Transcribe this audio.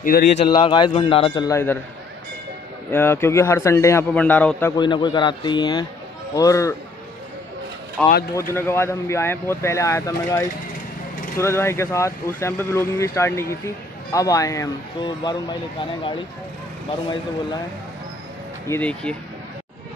इधर ये चल रहा है गाइस, भंडारा चल रहा है इधर, क्योंकि हर संडे यहाँ पर भंडारा होता है, कोई ना कोई कराते ही हैं। और आज बहुत दिनों के बाद हम भी आए हैं, बहुत पहले आया था मैं गाइस सूरज भाई के साथ, उस टाइम पे व्लॉगिंग भी स्टार्ट नहीं की थी, अब आए हैं हम। तो वरुण भाई लेकर आए हैं गाड़ी, वरुण भाई से बोल रहा है। ये देखिए।